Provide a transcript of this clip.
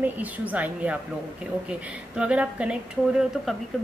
में इश्यूज आएंगे आप लोगों के। ओके, तो अगर आप कनेक्ट हो रहे हो तो कभी कभी।